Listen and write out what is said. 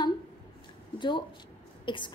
हम जो।